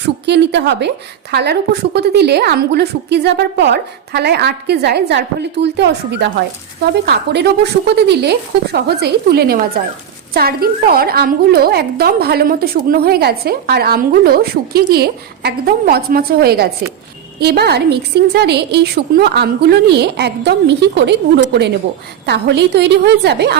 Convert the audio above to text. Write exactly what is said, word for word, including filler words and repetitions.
শুকিয়ে নিতে হবে। থালার উপর শুকোতে দিলে আমগুলো শুকিয়ে যাবার পর থালায় আটকে যায়, যার ফলে তুলতে অসুবিধা হয়। তবে কাপড়ের ওপর শুকোতে দিলে খুব সহজেই তুলে নেওয়া যায়। চার দিন পর আমগুলো একদম ভালো মতো শুকনো হয়ে গেছে আর আমগুলো শুকিয়ে গিয়ে একদম মচমচে হয়ে গেছে। এবার মিক্সিং জারে এই শুকনো আমগুলো নিয়ে একদম মিহি করে গুঁড়ো করে নেব, তাহলেই তৈরি হয়ে যাবে।